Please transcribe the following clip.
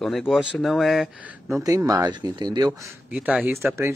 O negócio não tem mágica, entendeu? Guitarrista aprende.